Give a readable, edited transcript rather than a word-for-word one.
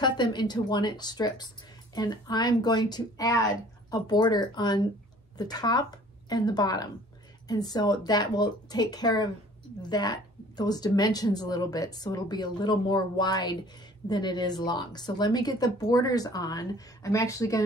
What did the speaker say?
Cut them into 1-inch strips, and I'm going to add a border on the top and the bottom. And so that will take care of those dimensions a little bit, so it'll be a little more wide than it is long. So let me get the borders on. I'm actually going